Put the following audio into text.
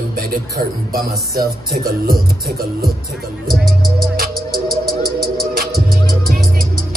Back the curtain by myself, take a look, take a look, take a look.